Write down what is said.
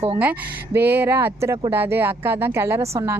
வேற அத்துறக்கூடாது, அக்கா தான் கிளற சொன்னாங்க.